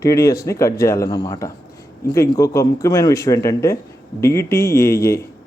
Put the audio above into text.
టీడీఎస్ని cut చేయాలన్నమాట. ఇంకా ఇంకొక ముఖ్యమైన విషయం ఏంటంటే డిటిఏఏ.